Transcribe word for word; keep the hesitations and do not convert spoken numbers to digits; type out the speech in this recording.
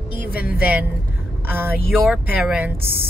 Even then, uh, your parents.